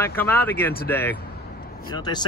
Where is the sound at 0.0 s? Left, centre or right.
Centre.